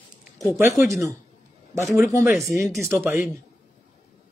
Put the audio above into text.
Kò pẹ́ kò jìnnà, gbàtí mo rí pọ́n bẹ̀rẹ̀ sí ní disturb ayé mi.